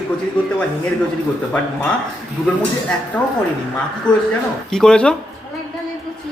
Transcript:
কচুরি করতে বা হিঙের কচুরি করতে, বাট মা দুটোর মধ্যে একটাও করেনি। মা কি করেছে জানো? কি করেছো? ছোলার ডালের কচুরি।